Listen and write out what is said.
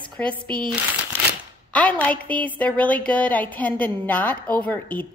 Krispies. I like these. They're really good. I tend to not overeat.